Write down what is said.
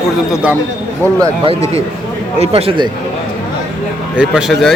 পর্যন্ত দাম বললো এক ভাই। দেখি এই পাশে যাই, এই পাশে যাই।